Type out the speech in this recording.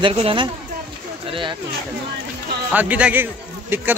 इधर को जाना है? अरे यार आगे जाके दिक्कत।